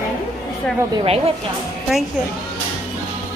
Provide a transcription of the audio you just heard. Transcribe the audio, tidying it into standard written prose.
The server will be right with you. Thank you.